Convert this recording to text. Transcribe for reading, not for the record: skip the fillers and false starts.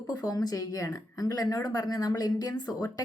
Form ചെയ്യുകയാണ്. Uncle എന്നോടും പറഞ്ഞു, നമ്മൾ ഇന്ത്യൻസ് ഒറ്റ.